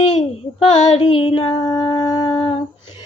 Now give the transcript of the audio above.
পারি না।